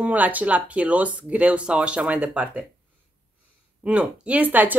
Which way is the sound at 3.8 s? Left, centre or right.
Right.